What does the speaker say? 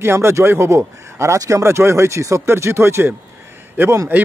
কি আমরা জয় হব, আর আজকে আমরা জয় হয়েছি, সত্যের জিত হয়েছে। এবং এই